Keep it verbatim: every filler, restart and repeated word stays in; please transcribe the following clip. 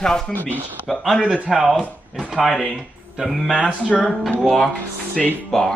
Towels from the beach, but under the towels is hiding the Master Lock Safe Box.